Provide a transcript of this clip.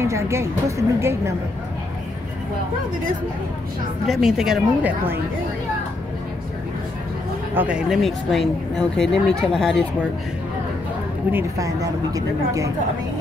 Our gate. What's the new gate number? Probably this one. That means they got to move that plane. Okay, let me explain. Okay, let me tell her how this works. We need to find out if we get the new gate.